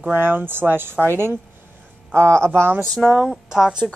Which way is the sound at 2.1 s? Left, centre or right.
Right.